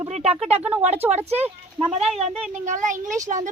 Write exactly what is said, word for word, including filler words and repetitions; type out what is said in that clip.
இப்படி டக்கு டக்குன்னு உடச்சு உடச்சு நம்ம தான் இதை வந்து நீங்கெல்லாம் இங்கிலீஷ்ல வந்து.